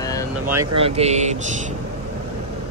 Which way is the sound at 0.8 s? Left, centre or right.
Centre.